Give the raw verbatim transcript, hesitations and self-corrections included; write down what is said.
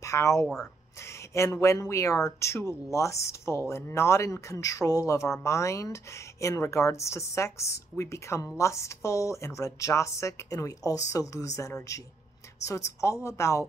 Power. And when we are too lustful and not in control of our mind in regards to sex, we become lustful and rajasic, and we also lose energy. So it's all about